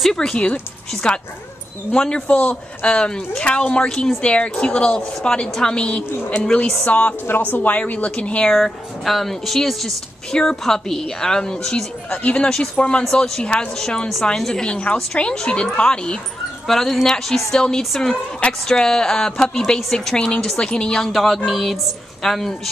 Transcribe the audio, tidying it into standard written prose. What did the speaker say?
Super cute. She's got wonderful cow markings there, cute little spotted tummy, and really soft but also wiry looking hair. She is just pure puppy. She's, even though she's 4 months old, she has shown signs of being house trained. She did potty, but other than that, she still needs some extra puppy basic training, just like any young dog needs.